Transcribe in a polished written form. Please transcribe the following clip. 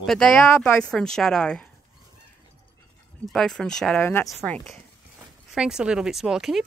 But they are both from Shadeau. Both from Shadeau, and that's Frank. Frank's a little bit smaller. Can you